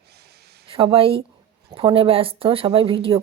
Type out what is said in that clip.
সবাই ফোনে ব্যস্ত, সবাই ভিডিও।